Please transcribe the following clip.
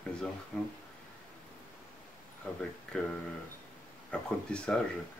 Mes enfants avec apprentissage.